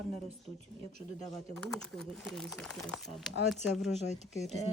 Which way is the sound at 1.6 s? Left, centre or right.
Centre.